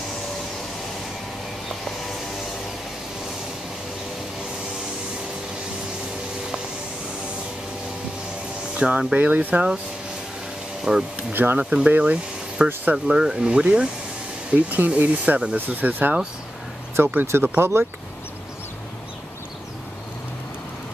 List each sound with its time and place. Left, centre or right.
8.7 s speech: right
10.8 s speech: centre
11.3 s speech: right
12.0 s a sound: centre
12.9 s speech: centre
14.5 s speech: right
17.0 s speech: right